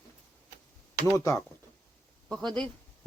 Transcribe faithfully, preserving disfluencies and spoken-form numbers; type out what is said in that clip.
Ну, отак от. Походив?